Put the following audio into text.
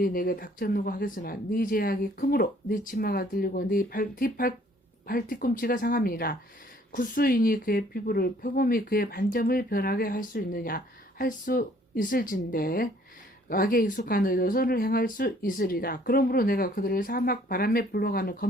내게 닥쳤는고 하겠으나 네 제약이 크므로 네 치마가 들리고 네 발뒤꿈치가 상함이니라. 구스인이 그의 피부를 표범이 그의 반점을 변하게 할 수 있느냐? 할 수 있을진대 악에 익숙한 너희도 선을 행할 수 있으리라. 그러므로 내가 그들을 사막 바람에 불러가는.